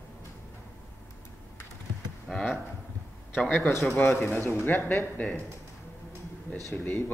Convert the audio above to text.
Đó. Trong SQL Server thì nó dùng get date để xử lý.